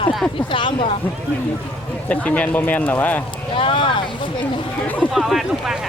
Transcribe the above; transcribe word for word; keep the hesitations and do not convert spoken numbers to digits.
สิบสามบ่ จักสิแมนบ่แมนหรอวะ จ้ามันก็เป็น บอกว่าลูกว่า